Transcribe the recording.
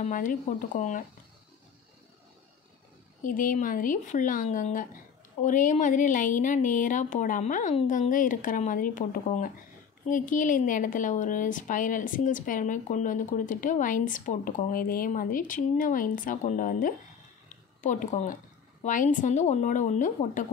மாதிரி போட்டுக்கோங்க. இதே மாதிரி ஃபுல்லாக அங்கங்கே ஒரே மாதிரி லைனாக நேராக போடாமல் அங்கங்கே இருக்கிற மாதிரி போட்டுக்கோங்க. இங்கே கீழே இந்த இடத்துல ஒரு spiral, single spiral மாதிரி கொண்டு வந்து கொடுத்துட்டு வைன்ஸ் போட்டுக்கோங்க. இதே மாதிரி சின்ன வைன்ஸாக கொண்டு வந்து போட்டுக்கோங்க. வைன்ஸ் வந்து ஒன்றோட ஒன்று ஒட்டக்கூடாது.